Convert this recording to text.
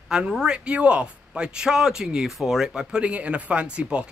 And rip you off by charging you for it by putting it in a fancy bottle.